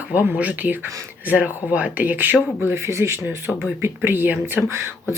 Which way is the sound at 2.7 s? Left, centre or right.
Right.